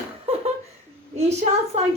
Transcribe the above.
İnşaat sanki.